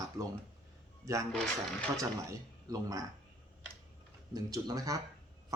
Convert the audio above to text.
ลง ยางเบอร์3ก็จะไหลลงมา 1 จุดแล้วนะครับ